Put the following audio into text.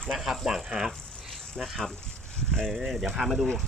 นะครับด่างฮาร์ฟ นะครับ เดี๋ยวพามาดู